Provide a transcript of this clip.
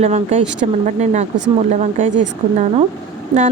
వంకాయ ఇష్టం అనమాట. నేను నా కోసం ముళ్ళ వంకాయ చేసుకున్నాను.